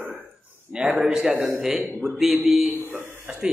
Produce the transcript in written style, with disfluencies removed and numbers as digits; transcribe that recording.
न्यायप्रवेशिका ग्रन्थे बुद्धि इति अस्ति।